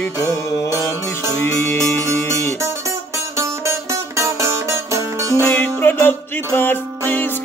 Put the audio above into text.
Το μισθή. Μη προδότη πας.